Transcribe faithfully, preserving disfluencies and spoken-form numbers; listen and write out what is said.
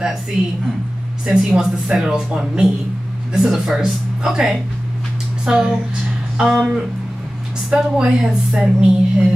That see, since he wants to set it off on me, this is a first. Okay. So, um, Stunna Boy has sent me his.